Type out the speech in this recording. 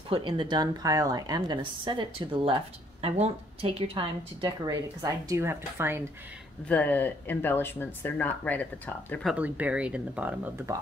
Put in the done pile. I am going to set it to the left. I won't take your time to decorate it because I do have to find the embellishments. They're not right at the top. They're probably buried in the bottom of the box.